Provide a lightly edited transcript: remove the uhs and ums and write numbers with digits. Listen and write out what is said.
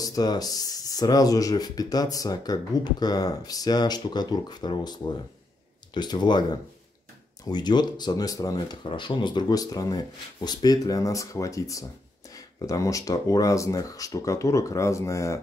Сразу же впитаться, как губка, вся штукатурка второго слоя. То есть влага уйдет, с одной стороны это хорошо, но с другой стороны, успеет ли она схватиться? Потому что у разных штукатурок разная